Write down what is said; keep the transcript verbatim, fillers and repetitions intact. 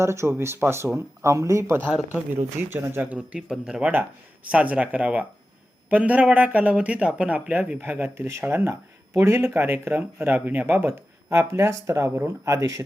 चोवीस पासून अंमली पदार्थ विरोधी जनजागृती पंधरवाडा साजरा करावा. पंधरवाडा कालावधीत आपण आपल्या विभागातील शाळांना पुढील कार्यक्रम राबविण्याबाबत आपल्या स्तरावरून आदेशित.